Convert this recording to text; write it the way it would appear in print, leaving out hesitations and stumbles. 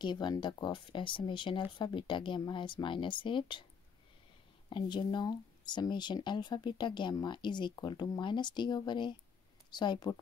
Given the summation alpha beta gamma as minus 8, and you know summation alpha beta gamma is equal to minus d over a. So I put